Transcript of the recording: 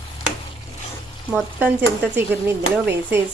మొత్తం చింత చిగురిని ఇందులో వేసేసి.